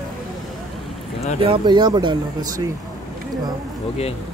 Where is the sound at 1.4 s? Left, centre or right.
Centre.